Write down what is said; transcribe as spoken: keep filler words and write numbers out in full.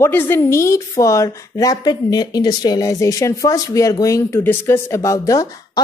What is the need for rapid industrialization? First, we are going to discuss about the